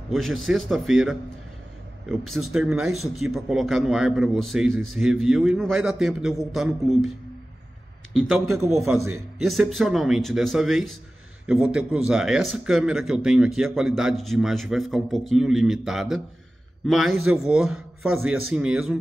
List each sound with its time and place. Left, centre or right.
0.1 s a man's voice: centre
2.5 s a man's voice: centre
4.6 s a man's voice: right
4.9 s a man's voice: centre
8.1 s a man's voice: centre
8.9 s a man's voice: right
9.4 s a man's voice: centre